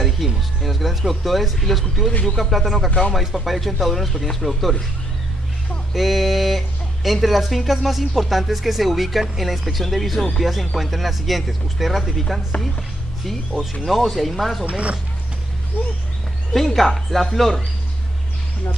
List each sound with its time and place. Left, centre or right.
0.2 s speech: centre
5.9 s speech: centre
14.7 s speech: right
16.5 s speech: centre